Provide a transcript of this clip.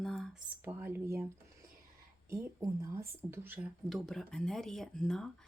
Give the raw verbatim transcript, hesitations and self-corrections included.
Спалює. І у нас дуже добра енергія на.